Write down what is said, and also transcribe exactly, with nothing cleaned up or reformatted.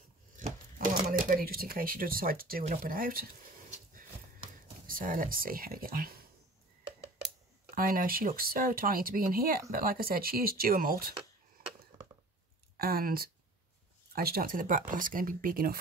I want my lid ready just in case she does decide to do an up and out. So let's see how we get on. I know she looks so tiny to be in here, but like I said, she is due a molt. And I just don't think the Brat Pack's going to be big enough.